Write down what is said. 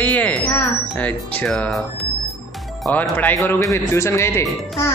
है। हाँ। अच्छा, और पढ़ाई करोगे फिर? ट्यूशन गए थे? हाँ।